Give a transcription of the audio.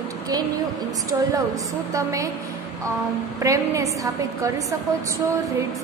Can you install love? શું તમે પ્રેમને સ્થાપિત કરી શકો છો? રીડ.